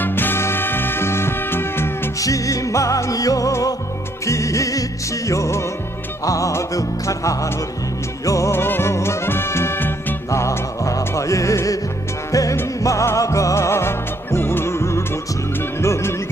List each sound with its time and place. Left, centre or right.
0.0 s music: left
2.1 s music: left
8.5 s music: left
10.3 s music: left